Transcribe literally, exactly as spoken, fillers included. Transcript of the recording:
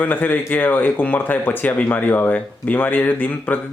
નથી રહી કે એક ઉંમર થાય પછી આ બીમારીઓ આવે. બીમારી આજે દિન પ્રતિ.